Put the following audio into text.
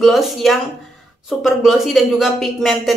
Gloss yang super glossy dan juga pigmented.